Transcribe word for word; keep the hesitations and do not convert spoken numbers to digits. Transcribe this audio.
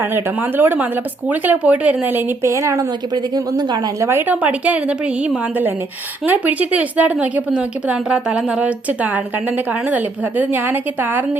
ആണ് കേട്ടോ. മാന്തലോട് മാന്തൽ. അപ്പോൾ സ്കൂളിലൊക്കെ പോയിട്ട് വരുന്നതല്ലേ, ഇനി പേനാണോ നോക്കിയപ്പോഴത്തേക്കും ഒന്നും കാണാനില്ല. വൈകിട്ട് അവൻ പഠിക്കാനിരുന്നപ്പോഴും ഈ മാന്തൽ തന്നെ. അങ്ങനെ പിടിച്ചിട്ട് വിശദമായിട്ട് നോക്കിയപ്പോൾ നോക്കിയപ്പോൾ താണ്ടാ തല നിറച്ച് താരൻ. കണ്ടെന്റെ കാണുന്നതല്ലേ. ഇപ്പോൾ സത്യത്തിൽ ഞാനൊക്കെ താരൻ.